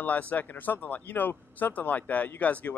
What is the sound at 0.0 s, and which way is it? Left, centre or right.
Speech, left.